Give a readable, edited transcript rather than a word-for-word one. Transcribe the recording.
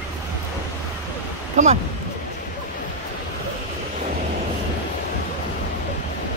Come on.